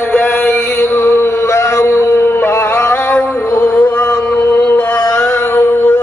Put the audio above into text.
Illallah, wallahu.